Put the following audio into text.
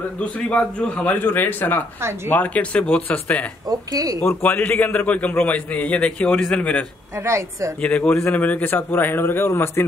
दूसरी बात, जो हमारी जो रेट्स है ना, मार्केट से बहुत सस्ते हैं। और क्वालिटी के अंदर कोई कंप्रोमाइज नहीं है। ये देखिए original mirror, right sir, ये देखो ओरिजिनल मिरर के साथ पूरा हैंड वर्क है और मस्ती।